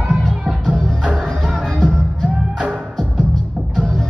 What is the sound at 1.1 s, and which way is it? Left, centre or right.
Music, centre.